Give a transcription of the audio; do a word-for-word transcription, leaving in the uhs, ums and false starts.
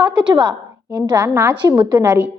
பார்த்துட்டு வா என்றான் நாச்சி முத்து நரி.